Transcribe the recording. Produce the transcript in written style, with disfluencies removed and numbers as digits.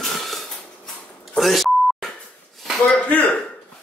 This right up here.